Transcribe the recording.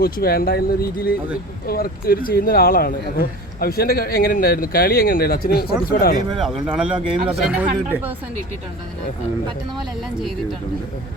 Coach വേണ്ട എന്ന രീതിയിൽ വർക്ക് ചെയ്യുന്ന ഒരാളാണ്. അപ്പോൾ അഭിഷേന്റെ എങ്ങനെ ഉണ്ടായിരുന്നു കളി? എങ്ങനെ ഉണ്ടായിരുന്നു? അച്ഛന് സാറ്റിസ്ഫൈഡ് ആണോ? ഗെയിമിൽ അതുകൊണ്ടാണല്ലോ ഗെയിമിൽ അത്രയും പോയിന്റ് കിട്ടിയത്. 100% ഇട്ടിട്ടുണ്ട് അതിനകത്ത്. പറ്റുന്ന പോലെ എല്ലാം ചെയ്തിട്ടുണ്ട്.